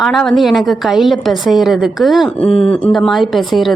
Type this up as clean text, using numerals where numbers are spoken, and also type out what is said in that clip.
ஆனால் வந்து எனக்கு கையில் பிசைகிறதுக்கு இந்த மாதிரி பிசைகிறது.